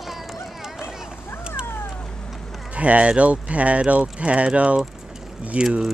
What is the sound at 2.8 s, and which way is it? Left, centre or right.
Speech, right.